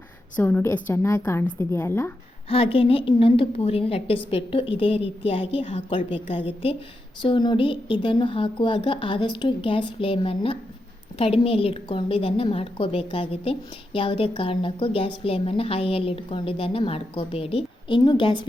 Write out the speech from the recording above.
So ನೋಡಿ, ಎಷ್ಟು ಚೆನ್ನಾಗಿ ಕಾಣಿಸ್ತಿದೆಯಲ್ಲ. ಹಾಗೆಯೇ ಇನ್ನೊಂದು ಪೂರಿನ ಲಟ್ಟಿಸ್ಬಿಟ್ಟು ಇದೇ ರೀತಿಯಾಗಿ ಹಾಕ್ಕೊಳ್ಬೇಕಾಗುತ್ತೆ. ಸೊ ನೋಡಿ, ಇದನ್ನು ಹಾಕುವಾಗ ಆದಷ್ಟು ಗ್ಯಾಸ್ ಫ್ಲೇಮನ್ನು ಕಡಿಮೆಯಲ್ಲಿಟ್ಕೊಂಡು ಇದನ್ನು ಮಾಡ್ಕೋಬೇಕಾಗುತ್ತೆ. ಯಾವುದೇ ಕಾರಣಕ್ಕೂ ಗ್ಯಾಸ್ ಫ್ಲೇಮನ್ನು ಹೈಯಲ್ಲಿ ಇಟ್ಕೊಂಡು ಇದನ್ನು ಮಾಡ್ಕೋಬೇಡಿ. ಇನ್ನು ಗ್ಯಾಸ್.